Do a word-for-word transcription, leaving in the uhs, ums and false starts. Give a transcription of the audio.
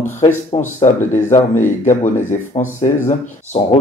Responsables des armées gabonaises et françaises sont